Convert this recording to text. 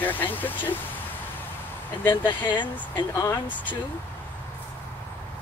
Her handkerchief? And then the hands and arms too?